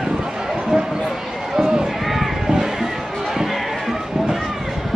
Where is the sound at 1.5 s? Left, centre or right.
Right.